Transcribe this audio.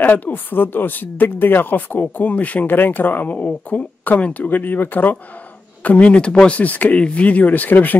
Aad u fudud oo si deg dega qofka uu ku mention garayn karo ama uu ku comment uga dhiiban karo community postiska iyo video description.